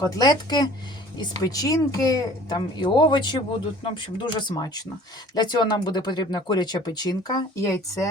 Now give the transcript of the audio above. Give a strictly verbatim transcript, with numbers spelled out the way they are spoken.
Котлетки із печінки, там і овочі будуть, ну, в общем, дуже смачно. Для цього нам буде потрібна куряча печінка, яйце.